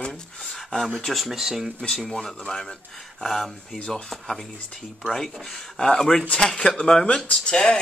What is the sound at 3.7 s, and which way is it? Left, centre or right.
Speech, centre.